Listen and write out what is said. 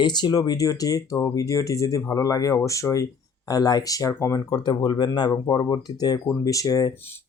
এই ছিল ভিডিওটি। তো ভিডিওটি যদি ভালো লাগে অবশ্যই like, share, comment করতে ভুলবেন না এবং পরবর্তীতে কোন বিষয়ে